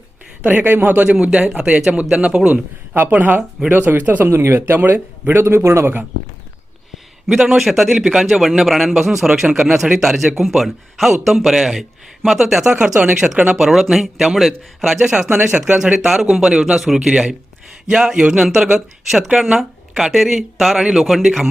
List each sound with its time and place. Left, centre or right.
0.4 s speech: right
1.2 s a man's voice: right
2.5 s speech: right
4.2 s speech: right
7.3 s a man's voice: centre
8.2 s a man's voice: centre
12.8 s speech: centre
13.5 s a man's voice: centre
15.1 s speech: centre
16.3 s a man's voice: centre